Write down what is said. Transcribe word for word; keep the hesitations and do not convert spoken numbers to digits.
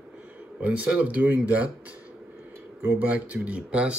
But instead of doing that, go back to the pass.